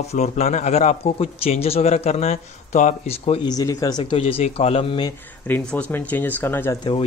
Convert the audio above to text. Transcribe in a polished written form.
Floor plan है। अगर आपको कुछ चेंजेस वगैरह करना है तो आप इसको इजीली कर सकते हो। जैसे कॉलम में रिइंफोर्समेंट चेंजेस करना चाहते हो।